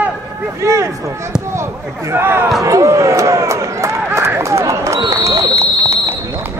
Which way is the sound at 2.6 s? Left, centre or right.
Right.